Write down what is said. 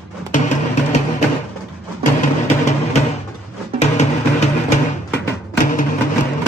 (no speech)